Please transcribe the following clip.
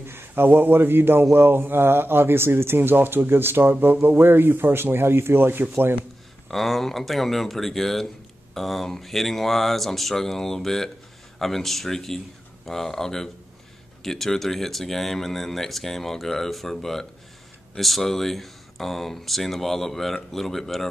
What have you done well? Obviously, the team's off to a good start, but where are you personally? How do you feel like you're playing? I think I'm doing pretty good. Hitting-wise, I'm struggling a little bit. I've been streaky. I'll go get 2 or 3 hits a game, and then next game I'll go 0 for, but it's slowly seeing the ball a little bit better.